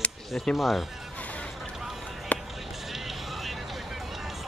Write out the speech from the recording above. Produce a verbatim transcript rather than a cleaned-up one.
Я снимаю.